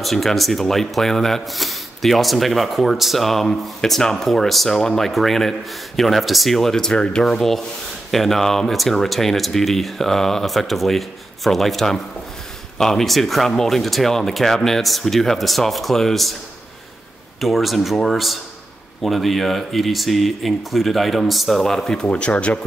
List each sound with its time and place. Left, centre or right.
0.0 s speech: centre
17.4 s speech: centre
22.1 s speech: left